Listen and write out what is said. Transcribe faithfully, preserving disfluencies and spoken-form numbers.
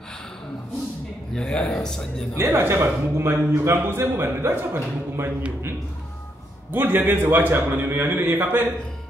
Naye abasajja. Naye lwaki abantu muguma nnyo? Kambuuzeemu banne, lwaki abantu muguma nnyo, hmm? Gundi yagenze wakyagulanyi, ono yani ye Kapere.